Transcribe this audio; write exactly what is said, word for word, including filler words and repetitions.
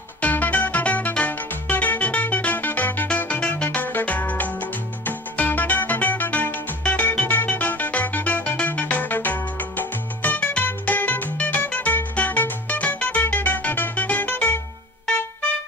(no speech)